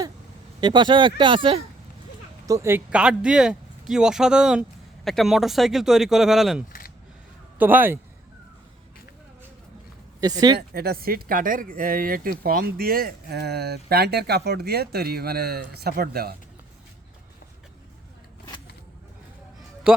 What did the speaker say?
এ পাশেও একটা আছে। তো এই কাঠ দিয়ে কি অসাধারণ একটা মোটরসাইকেল তৈরি করে ফেলালেন। তো ভাই, এই সিট, এটা সিট কাঠের, একটু ফর্ম দিয়ে প্যান্টের কাপড় দিয়ে তৈরি, মানে সাপোর্ট দেওয়া। তো।